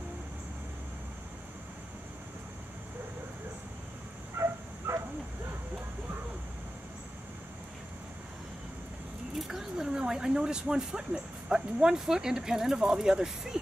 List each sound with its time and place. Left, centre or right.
4.4 s dog: right
9.4 s speech: centre